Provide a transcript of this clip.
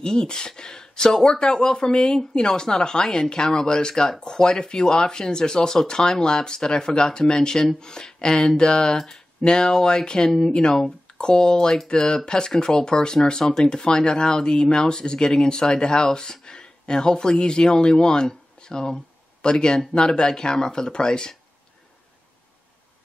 Eats. So it worked out well for me. You know, it's not a high-end camera, but it's got quite a few options. There's also time-lapse that I forgot to mention. And now I can, you know, call like the pest control person or something to find out how the mouse is getting inside the house. And hopefully he's the only one. So, but again, not a bad camera for the price.